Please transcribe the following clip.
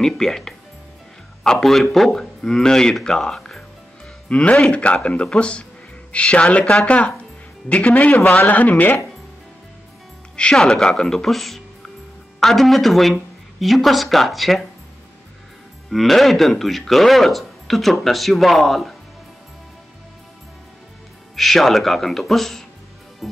پٮ۪ٹھ۔ اپٲرۍ پوٚک نٲیِد کاک۔ نٲیِد کاکن دوٚپُس، شالہٕ کاکا، دِکھ نا یہِ والہن مےٚ؟ شالہٕ کاکن دوٚپُس، ادٕ نِتہٕ وۄنۍ، یہِ کۄس کتھ چھےٚ؟ نٲیدن تُج کٲژ تہٕ ژوٚٹنس یہِ وال۔ شالہٕ کاکن دوٚپُس۔